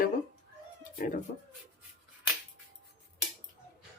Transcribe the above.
নেবো। এই দেখো।